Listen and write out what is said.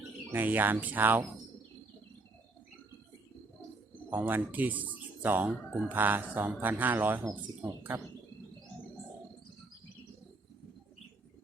ในยามเช้า ของวันที่ 2 กุมภาพันธ์ 2566 ครับ